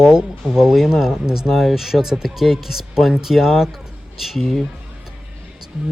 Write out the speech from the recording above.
Валина, не знаю, що це таке, якийсь Понтіак чи.